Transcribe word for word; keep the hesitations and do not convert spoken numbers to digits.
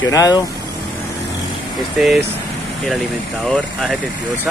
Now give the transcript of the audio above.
Este es el alimentador A setenta y dos.